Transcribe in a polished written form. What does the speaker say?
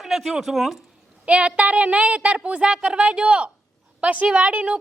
નથી ઉઠવું. એ અત્યારે નહીં, તાર પૂજા કરવા જો, પછી વાડીનું.